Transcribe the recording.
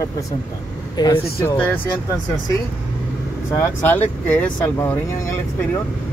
Representando. Así que ustedes siéntanse así. Sale que es salvadoreño en el exterior.